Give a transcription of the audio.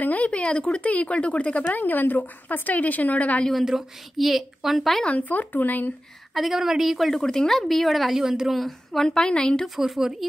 இப்போ அது கொடுத்து ஈக்குவல் டு கொடுத்ததுக்கப்புறம் இங்கே வந்துடும், ஃபஸ்ட் ஐட்ரேஷனோட வேல்யூ வந்துடும் ஏ 1.1429. அதுக்கப்புறம் மறுபடியும் ஈக்குவல் டு கொடுத்தீங்கன்னா பியோட வேல்யூ வந்துடும் 1.9244.